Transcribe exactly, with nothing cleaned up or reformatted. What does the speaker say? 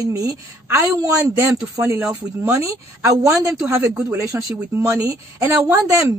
Me. I want them to fall in love with money. I want them to have a good relationship with money, and I want them.